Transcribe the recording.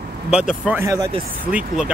But the front has like this sleek look.